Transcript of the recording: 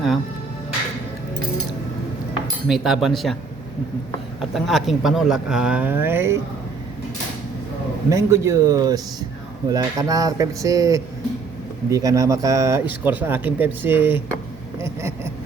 Ah. May taban siya. At ang aking panulak ay mango juice. Wala ka na, Pepsi. Hindi ka na maka-score sa akin, Pepsi.